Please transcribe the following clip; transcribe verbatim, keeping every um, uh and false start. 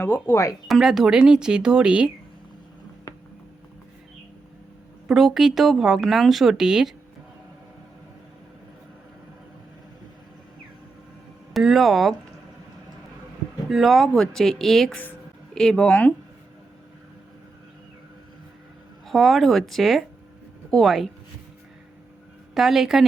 নেব ওয়াই। আমরা ধরে নিচ্ছি, ধরি প্রকৃত ভগ্নাংশটির লব লব হচ্ছে এক্স এবং হর হচ্ছে ওয়াই। তাহলে এখানে।